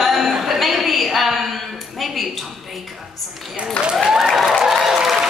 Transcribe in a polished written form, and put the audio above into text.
But maybe Tom Baker or something, yeah.